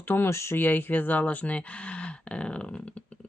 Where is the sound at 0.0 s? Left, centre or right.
Left.